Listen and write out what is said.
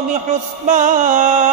بحسبان.